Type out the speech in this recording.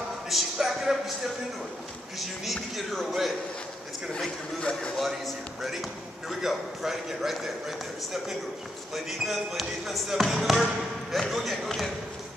If she's backing up, you step into her because you need to get her away. It's going to make your move out here a lot easier. Ready? Here we go. Try it again. Right there, right there. Step into her. Play defense, play defense, step into her. Okay, go again, go again.